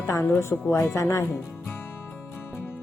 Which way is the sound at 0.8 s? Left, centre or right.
Left.